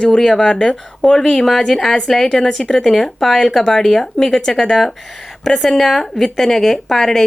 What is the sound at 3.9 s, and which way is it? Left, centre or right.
Speech, centre.